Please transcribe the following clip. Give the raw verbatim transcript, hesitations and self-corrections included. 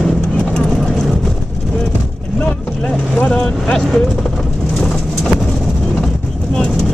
And ninety left, well done, that's good. ninety.